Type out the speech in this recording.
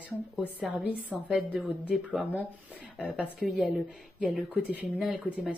Au service en fait de votre déploiement, parce qu'il y a le côté féminin et le côté masculin.